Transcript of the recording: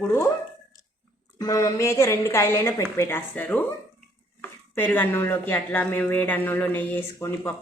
ఇప్పుడు మా మమ్మీ అయితే 2 కాయలైనా పెట్టేస్తారు పెరుగన్నంలోకి. అట్లా మేము వేడి అన్నంలో నెయ్యి వేసుకొని పప్పు.